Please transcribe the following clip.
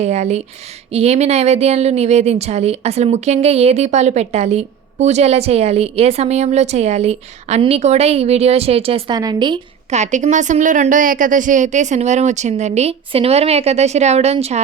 చేయాలి, ఏమి నైవేద్యాలు నివేదించాలి, అసలు ముఖ్యంగా ఏ దీపాలు పెట్టాలి, పూజ ఎలా చేయాలి, ఏ సమయంలో చేయాలి, అన్నీ కూడా ఈ వీడియోలో షేర్ చేస్తానండి. కార్తీక మాసంలో రెండో ఏకాదశి అయితే శనివారం వచ్చిందండి. శనివారం ఏకాదశి రావడం చాలా